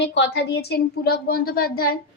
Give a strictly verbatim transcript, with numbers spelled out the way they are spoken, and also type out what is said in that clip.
কথা দিয়েছেন পুলক বন্দ্যোপাধ্যায়।